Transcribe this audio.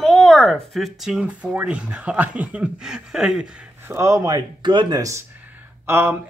More 1549. Oh my goodness.